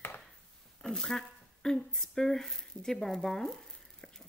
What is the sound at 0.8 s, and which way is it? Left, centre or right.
Speech, centre.